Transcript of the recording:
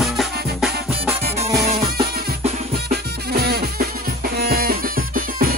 (no speech)